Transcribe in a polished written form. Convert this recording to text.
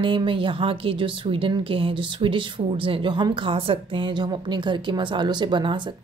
में यहाँ के जो स्वीडन के हैं, जो स्वीडिश फूड्स हैं, जो हम खा सकते हैं, जो हम अपने घर के मसालों से बना सकते।